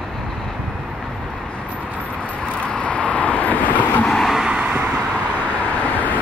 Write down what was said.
(no speech)